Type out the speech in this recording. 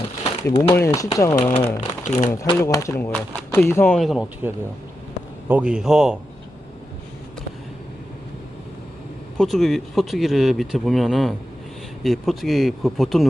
못 말리는 C장을 지금 살려고 하시는 거예요. 그 이 상황에서는 어떻게 해야 돼요? 여기서 포스기를 밑에 보면은 이 포스기 그 버튼.